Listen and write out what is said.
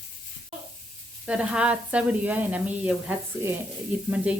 तर हा आजचा व्हिडिओ आहे ना, मी एवढाच म्हणजे.